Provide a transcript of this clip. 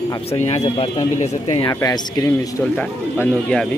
आप सब यहाँ से बर्तन भी ले सकते हैं। यहाँ पे ice cream stall था, बंद हो गया अभी।